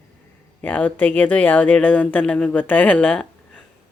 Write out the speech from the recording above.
ಯಾವ್ದು ತೆಗೆಯೋದು ಯಾವ್ದು ಇಡೋದು ಅಂತ ನಮಗೆ ಗೊತ್ತಾಗಲ್ಲ.